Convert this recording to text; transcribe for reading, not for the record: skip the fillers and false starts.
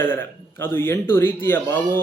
ಇದ್ದಾರೆ. ಅದು 8 ರೀತಿಯ.